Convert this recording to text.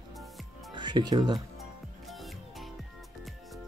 Şu şekilde.